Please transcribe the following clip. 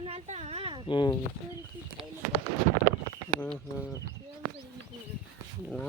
ம். ம்ஹும். நான்.